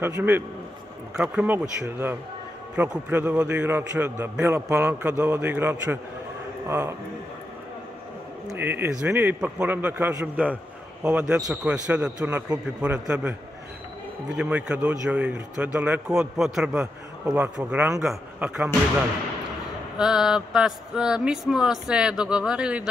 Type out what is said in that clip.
Kaži mi, kako je moguće da Prokuplje dovodi igrače, da Bela Palanka dovodi igrače, a izvini, ipak moram da kažem da ova deca koja sede tu na klupi pored tebe, vidimo i kad uđe u igru, to je daleko od potreba ovakvog ranga, a kamoli dalje. Pa mi smo se dogovorili da